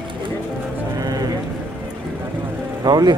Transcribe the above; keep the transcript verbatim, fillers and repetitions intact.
Lovely.